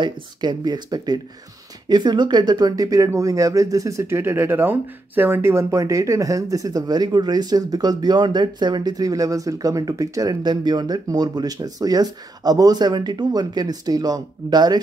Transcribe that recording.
Can be expected. If you look at the 20 period moving average, this is situated at around 71.8, and hence this is a very good resistance, because beyond that 73 levels will come into picture, and then beyond that more bullishness. So yes, above 72 one can stay long.